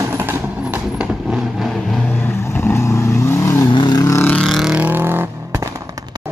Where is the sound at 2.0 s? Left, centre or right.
Left.